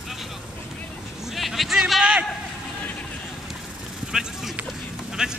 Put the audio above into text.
Trzymaj!